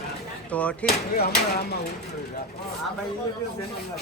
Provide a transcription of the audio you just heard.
તો ઠીક.